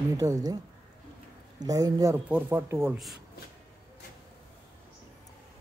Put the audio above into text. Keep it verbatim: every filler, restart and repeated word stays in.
Meter ఇది Danger four forty volts.